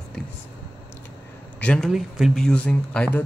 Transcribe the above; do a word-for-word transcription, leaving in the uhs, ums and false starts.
These. Generally, we'll be using either